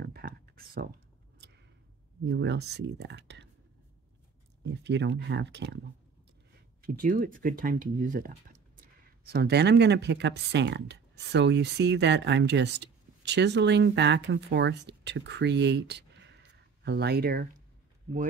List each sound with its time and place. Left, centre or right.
0.0 s a sound: right
2.2 s speech: right
4.6 s speech: right
6.8 s speech: right